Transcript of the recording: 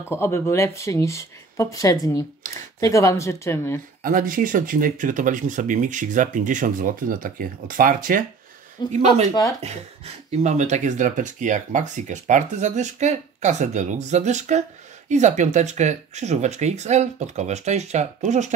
Oby był lepszy niż poprzedni. Tego Wam życzymy. A na dzisiejszy odcinek przygotowaliśmy sobie miksik za 50 zł na takie otwarcie. I mamy takie zdrapeczki jak Maxi Cash Party za dyszkę, Kasę Deluxe za dyszkę i za piąteczkę krzyżóweczkę XL, podkowę szczęścia, dużo szczęścia.